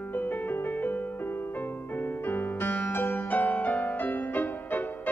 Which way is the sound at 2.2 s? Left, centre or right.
Left.